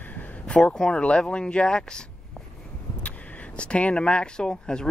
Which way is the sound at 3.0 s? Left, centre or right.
Left.